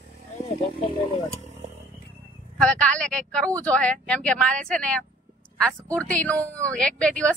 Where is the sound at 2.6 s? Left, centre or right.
Centre.